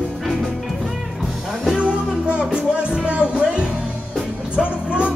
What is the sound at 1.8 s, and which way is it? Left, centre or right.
Music, right.